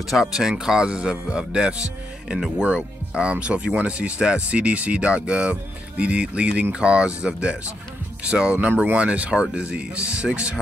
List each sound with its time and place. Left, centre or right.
0.3 s speech: centre